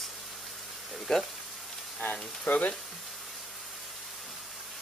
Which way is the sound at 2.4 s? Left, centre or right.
Left.